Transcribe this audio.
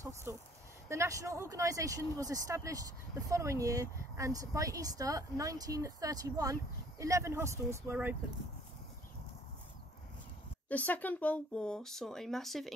Hostel. The national organisation was established the following year, and by Easter 1931, 11 hostels were open. The Second World War saw a massive